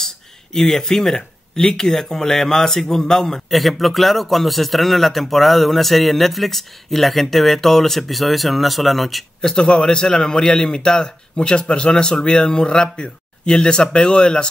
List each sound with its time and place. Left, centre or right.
0.0 s speech: centre
9.4 s a man's voice: centre